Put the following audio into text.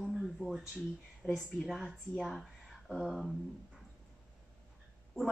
Tonul vocii, respirația.